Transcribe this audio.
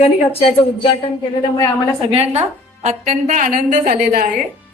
कक्षाचं उद्घाटन केलेल्यामुळे आम्हाला सगळ्यांना अत्यंत आनंद झालेला आहे.